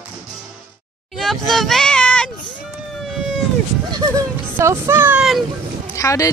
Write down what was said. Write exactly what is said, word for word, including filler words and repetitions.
Up the vans! So fun! How did